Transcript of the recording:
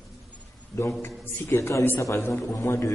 Donc, si quelqu'un a eu ça par exemple au mois de